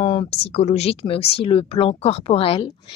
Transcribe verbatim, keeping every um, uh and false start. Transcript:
psychologique, mais aussi le plan corporel.